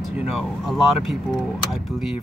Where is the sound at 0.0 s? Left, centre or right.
Centre.